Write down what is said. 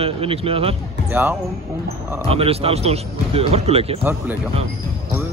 Vinningsmiða þar. Já, hún Amerískt Alstóns hörkuleik hér. Hörkuleik, já. Og við